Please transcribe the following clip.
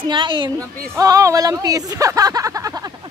Ngain. Walang peace. Oo, walang peace.